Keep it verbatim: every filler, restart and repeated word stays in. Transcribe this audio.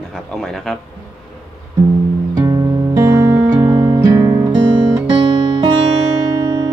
นะครับเอาใหม่นะครับ